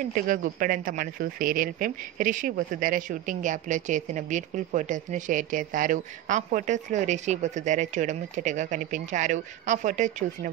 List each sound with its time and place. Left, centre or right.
0.1 s speech: right